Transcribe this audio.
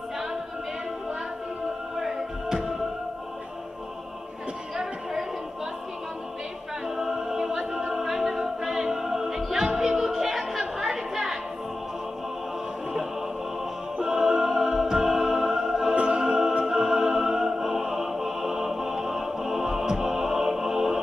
Sound of a man collapsing in the forest. Because they never heard him busking on the bayfront. He wasn't the friend of a friend, and young people can't have heart attacks!